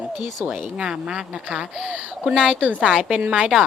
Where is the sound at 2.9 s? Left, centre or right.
Centre.